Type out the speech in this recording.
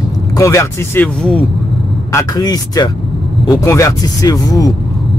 Convertissez-vous à Christ ou convertissez-vous.